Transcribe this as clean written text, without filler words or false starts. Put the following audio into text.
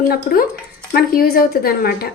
ఉన్నప్పుడు మనకి యూజ్ అవుతుంది అనమాట.